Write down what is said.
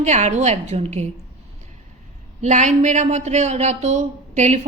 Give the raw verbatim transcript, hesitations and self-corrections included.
আরও একজনকে। Line মেরামতরত telephone.